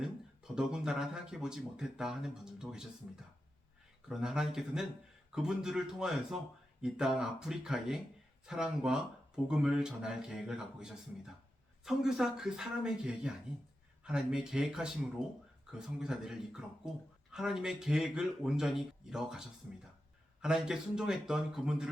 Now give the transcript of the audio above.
더더군다나 생각해보지 못했다 하는 분들도 계셨습니다. 그러나 하나님께서는 그분들을 통하여서 이 땅 아프리카에 사랑과 복음을 전할 계획을 갖고 계셨습니다. 선교사 그 사람의 계획이 아닌 하나님의 계획하심으로 그 선교사들을 이끌었고 하나님의 계획을 온전히 이뤄가셨습니다. 하나님께 순종했던 그분들을